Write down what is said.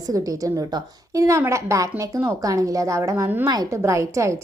കിട്ടിയിട്ടുണ്ട് കേട്ടോ. ഇനി നമ്മുടെ ബാക്ക് നെക്ക് നോക്കുകയാണെങ്കിൽ അത് അവിടെ നന്നായിട്ട് ബ്രൈറ്റ് ആയിട്ട്.